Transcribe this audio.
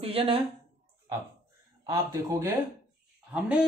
है। अब आप देखोगे हमने।